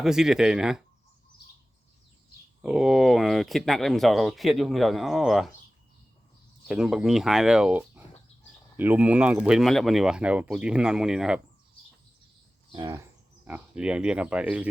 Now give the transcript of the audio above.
คือซีเรียสแท้นะฮะ โอ้ คิดหนักเลยมื้อเช้า เขาเครียดอยู่มื้อเช้านี่ อ๋อ ว่ะ เห็นบักหมีหายแล้ว หลุมหม่องนอนก็บ่เห็นมันแล้วบัดนี้วะนะครับ ปกติมันนอนหม่องนี้นะครับ เอา เลี้ยงกันไป